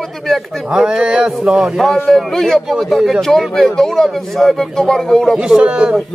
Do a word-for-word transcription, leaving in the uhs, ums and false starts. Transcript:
তুমি অ্যাক্টিভ করছো। Yes, Lord. Yes, hallelujah. প্রভু, তাকে চলবে, দৌড়াবে এবং তোমার গৌরব করবে। ঈশ্বরের।